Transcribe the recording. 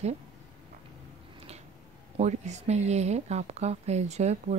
है। और इसमें यह है आपका फेस जो है पूरा।